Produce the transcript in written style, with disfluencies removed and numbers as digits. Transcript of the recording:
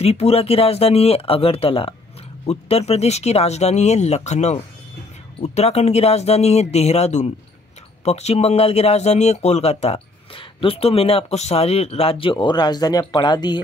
त्रिपुरा की राजधानी है अगरतला। उत्तर प्रदेश की राजधानी है लखनऊ। उत्तराखंड की राजधानी है देहरादून। पश्चिम बंगाल की राजधानी है कोलकाता। दोस्तों मैंने आपको सारे राज्य और राजधानियाँ पढ़ा दी है।